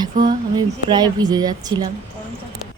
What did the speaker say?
দেখো আমি প্রায় ভিজে যাচ্ছিলাম।